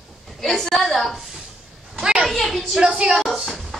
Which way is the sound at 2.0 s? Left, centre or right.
Centre.